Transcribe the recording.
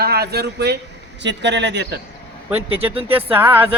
6,000 रुपये शेतकऱ्याला देतात, पण त्याच्यातून त्या 6,000.